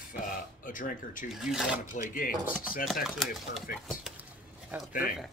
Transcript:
A drink or two, you want to play games. So that's actually a perfect thing. Perfect.